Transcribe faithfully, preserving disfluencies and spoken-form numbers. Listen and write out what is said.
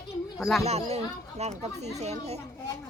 ฮอดล้าน ล้านหนึ่งล้านกับสี่แสนเฮ้ย.